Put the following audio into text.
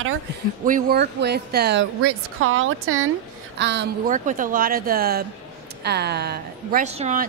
We work with the Ritz-Carlton. We work with a lot of the restaurants.